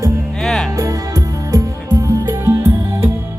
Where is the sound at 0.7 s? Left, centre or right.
Right.